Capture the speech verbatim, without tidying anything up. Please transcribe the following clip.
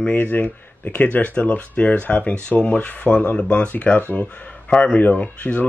Amazing. The kids are still upstairs having so much fun on the bouncy castle. Harmony though, she's a